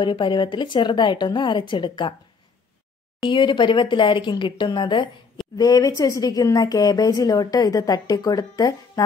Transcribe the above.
ഒരു പരുവത്തിൽ ചെറുതായിട്ടൊന്ന് അരച്ചെടുക്കാം. ഈ ഒരു പരുവത്തിലായിരിക്കും കിട്ടുന്നത്. വേവിച്ച് വെച്ചിരിക്കുന്ന കാബേജിലോട്ട് ഇത് തട്ടിക്കൊടുത്ത്.